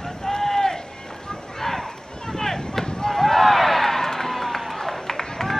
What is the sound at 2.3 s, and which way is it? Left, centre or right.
Chop, centre.